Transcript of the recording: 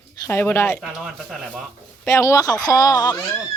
ขายบ่ได้ ตาลอนไปใส่อะไรบ่ ไปเอางัวเขาคอก